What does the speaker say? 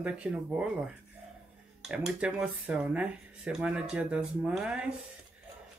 Aqui no bolo, ó. É muita emoção, né? Semana Dia das Mães.